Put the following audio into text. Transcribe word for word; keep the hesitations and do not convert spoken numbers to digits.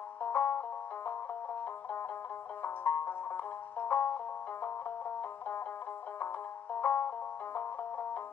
(no speech)